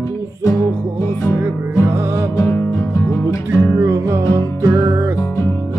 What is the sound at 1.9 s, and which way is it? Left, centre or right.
Music, right.